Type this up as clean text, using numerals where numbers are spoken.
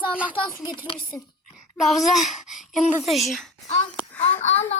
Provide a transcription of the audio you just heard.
Allah'tan su getirmişsin. Ravza yanında taşıyor. Al al al.